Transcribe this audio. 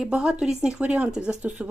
Є багато різних варіантів застосування.